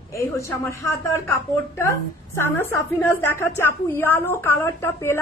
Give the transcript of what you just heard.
এই হচ্ছে আমার হাতার কাপড়টা। সানা সাফিনাজ দেখাচ্ছে আপু, ইয়েলো কালারটা পেলাম।